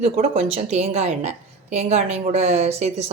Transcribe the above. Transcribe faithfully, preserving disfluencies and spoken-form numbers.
இது கூட கொஞ்சம் தேங்காய் எண்ணெய், தேங்காய் எண்ணெயும் கூட சேர்த்து.